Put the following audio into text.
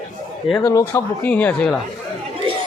এখানে তো লোক সব বুকিং হয়ে আছে এগুলা।